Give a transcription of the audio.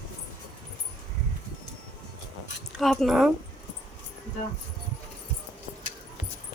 ఆపనా?